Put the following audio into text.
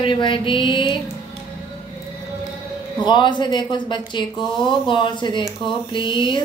Everybody, गौर से देखो इस बच्चे को, गौर से देखो प्लीज।